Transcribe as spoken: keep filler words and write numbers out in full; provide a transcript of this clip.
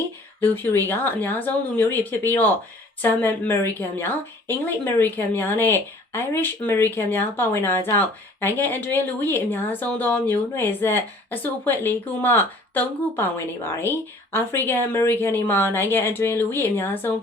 လူဖြူတွေကအများဆုံးလူမျိုးတွေဖြစ်ပြီးတော့ German American များ၊ English American များနဲ့ Irish American များပါဝင်တာကြောင့်နိုင်ငံအတွင်းလူဦးရေအများဆုံးသောမျိုးနွယ်ဆက်အစုအဖွဲ့လေးခုမှသုံးခုပါဝင်နေပါတယ်။ African American တွေမှာနိုင်ငံအတွင်းလူဦးရေအများဆုံး။